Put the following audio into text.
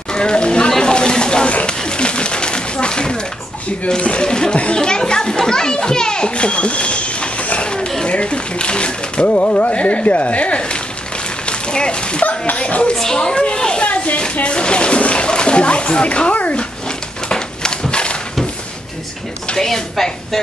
She goes, He gets a blanket. Oh, all right, big guy. Tear it. Tear it. Likes the card. Just can't stand the fact that